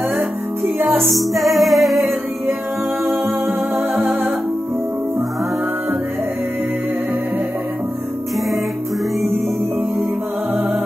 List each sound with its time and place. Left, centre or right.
1.0 s music: centre
4.0 s music: right